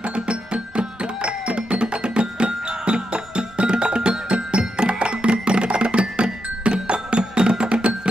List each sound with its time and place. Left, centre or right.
0.1 s music: right